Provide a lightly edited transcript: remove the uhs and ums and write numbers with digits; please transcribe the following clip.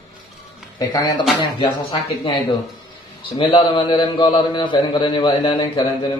Pegang yang tempat yang biasa sakitnya itu. Bismillahirrahmanirrahim. Qala min fa'in qarani wa inna ning garantine.